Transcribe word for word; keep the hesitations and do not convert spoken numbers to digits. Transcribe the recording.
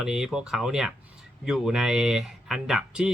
อนนี้พวกเขาเนี่ยอยู่ในอันดับที่